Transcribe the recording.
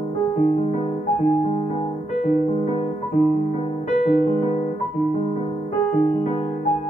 (no speech)